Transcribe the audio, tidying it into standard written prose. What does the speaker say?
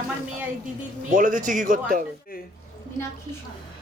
আমার মেয়ে, এই দিদির মেয়ে। বলে দিচ্ছি কি করতে হবে। মীনাক্ষী শর্মা।